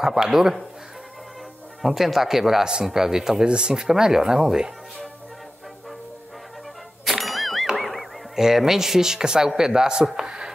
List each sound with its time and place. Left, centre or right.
0.0 s speech: centre
1.8 s speech: centre
3.4 s speech: right
3.7 s speech: centre
7.1 s a sound: centre
8.4 s speech: centre
10.2 s a sound: right